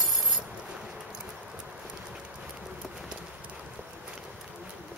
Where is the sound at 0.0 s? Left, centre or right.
Centre.